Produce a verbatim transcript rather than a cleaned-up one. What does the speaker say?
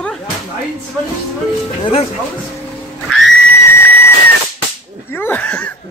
Ja, nein, sind wir nicht, sind wir nicht. Ja, dann. Junge!